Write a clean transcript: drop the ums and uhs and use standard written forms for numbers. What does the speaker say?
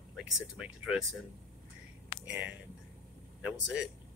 Like I said, to make the dressing, and that was it.